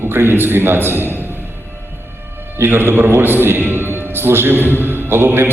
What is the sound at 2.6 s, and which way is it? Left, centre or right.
Speech, right.